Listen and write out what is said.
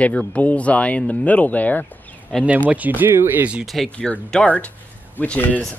You have your bullseye in the middle there. And then what you do is you take your dart, which is